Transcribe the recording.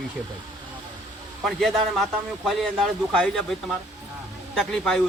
છે ભાઈ. પણ જે દાડે માતા મેં ખોલી એ દાડે દુઃખ આવી જાય ભાઈ, તમારે તકલીફ આવ્યું.